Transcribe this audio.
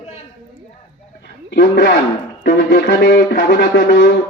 ইমরান, তুমি যেখানে থাকো না কেন।